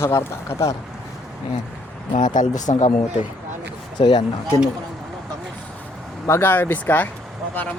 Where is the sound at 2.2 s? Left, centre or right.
Left.